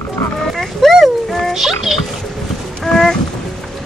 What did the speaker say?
Shuki.